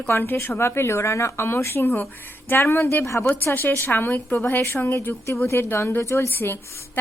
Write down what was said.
কণ্ঠে শোভা পেল রানা অমর সিংহ, যার মধ্যে ভাবোচ্ছ্বাসের সাময়িক প্রবাহের সঙ্গে যুক্তিবোধের দ্বন্দ্ব চলছে।